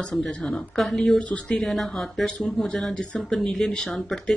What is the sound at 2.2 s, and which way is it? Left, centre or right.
Speech, centre.